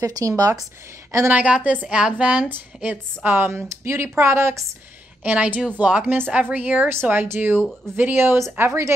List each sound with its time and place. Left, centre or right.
0.0 s speech: right
1.3 s speech: right
2.4 s speech: right
5.2 s speech: right
6.9 s speech: right